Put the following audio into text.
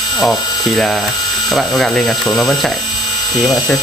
Off thì là các bạn có gạt lên gạt xuống nó vẫn chạy. Thì các bạn sẽ.